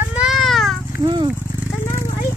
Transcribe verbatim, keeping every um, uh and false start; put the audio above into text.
Mama! Hmm. Tanaw, ay.